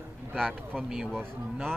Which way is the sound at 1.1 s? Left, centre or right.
Centre.